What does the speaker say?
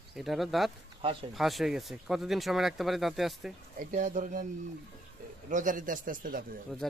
এটারও দাঁত ফাঁস হয়ে গেছে। কতদিন সময় রাখতে পারে দাঁতে আসতে? এটা ধরে নেন রোজার ঈদ আস্তে আস্তে দাঁতে যাবে। রোজার।